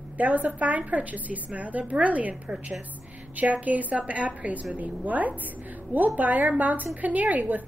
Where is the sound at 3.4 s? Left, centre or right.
Right.